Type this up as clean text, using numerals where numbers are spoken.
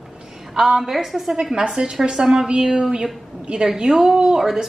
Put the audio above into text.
Very specific message for some of you. Either you or this